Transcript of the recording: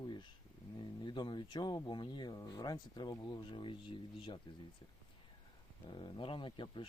Невідомо від чого, бо мені вранці треба було вже від'їжджати звідси. На ранок я прийшов.